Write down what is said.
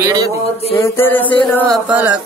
తెలిసి లోపల.